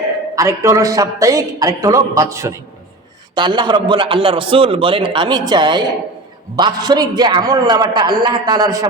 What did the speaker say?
আরেকটা হলো সাপ্তাহিক, আরেকটা হলো বাৎসরিক। তা আল্লাহ রসুল বলেন, আমি চাই বাৎসরিক যে আমল নামাটা আল্লাহ তাআলার সামনে।